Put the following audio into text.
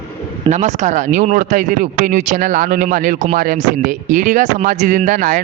ನಮಸ್ಕಾರ, ನೀವು ನೋಡ್ತಾ ಇದ್ದೀರಿ ಉಪ್ಪೆ ನ್ಯೂಸ್ ಚಾನೆಲ್. ನಾನು ನಿಮ್ಮ ಅನಿಲ್ ಕುಮಾರ್ ಎಂ ಸಿಂಧೆ. ಈಡಿಗ ಸಮಾಜದಿಂದ ನಾರಾಯಣ.